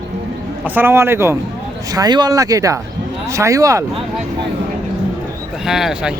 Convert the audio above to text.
আসসালামু আলাইকুম। শাহিওয়াল নাকি এটা? শাহিওয়াল? হ্যাঁ, শাহিওয়াল।